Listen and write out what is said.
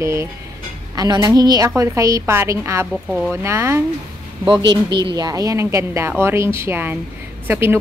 Ano, nanghingi ako kay paring abo ko ng bougainvillea. Ayan, ang ganda. Orange yan. So,